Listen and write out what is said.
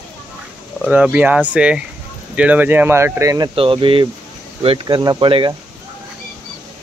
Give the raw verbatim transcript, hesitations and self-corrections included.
और अब यहाँ से डेढ़ बजे हमारा ट्रेन है, तो अभी वेट करना पड़ेगा।